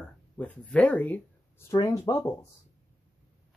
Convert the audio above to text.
With very strange bubbles.